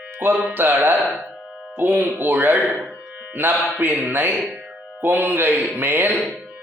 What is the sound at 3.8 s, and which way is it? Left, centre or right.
Speech, right.